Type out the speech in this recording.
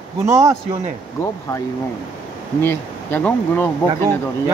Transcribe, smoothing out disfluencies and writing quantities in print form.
Гуноҳ аст ё не? Гов ҳайвон не, ягон гуноҳ боқӣ надорад.